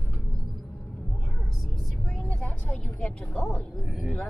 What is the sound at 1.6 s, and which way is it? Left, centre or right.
Vehicle, centre.